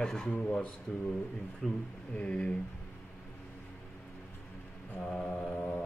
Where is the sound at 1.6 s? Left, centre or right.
Centre.